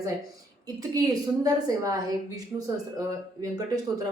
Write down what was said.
आहे. इतकी सुंदर सेवा आहे विष्णू सहस्र व्यंकटेश स्तोत्र.